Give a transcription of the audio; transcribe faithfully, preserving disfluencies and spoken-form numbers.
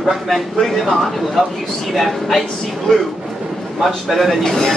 Recommend putting them on. It will help you see that icy blue much better than you can.